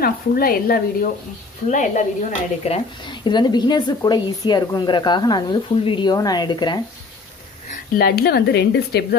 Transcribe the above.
நான் ஃபுல்லாக எல்லா வீடியோ நான் எடுக்கிறேன். இது வந்து பிகினர்ஸுக்கு கூட ஈஸியாக இருக்குங்கிறக்காக நான் வந்து ஃபுல் வீடியோ நான் எடுக்கிறேன். லட்டில் வந்து 2 ஸ்டெப் தான்.